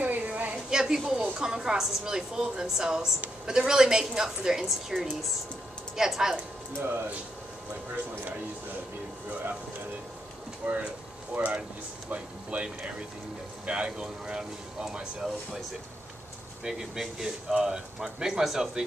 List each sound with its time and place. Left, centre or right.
0.0 s a sound: right
0.7 s a sound: centre
1.4 s speech: centre
6.8 s speech: right
10.6 s speech: right
13.7 s speech: centre
16.6 s speech: centre